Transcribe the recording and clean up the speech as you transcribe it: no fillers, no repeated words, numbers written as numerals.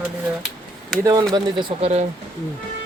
ಇದು ಒಂದು ಬಂದಿದೆ ಸೊಕರ್.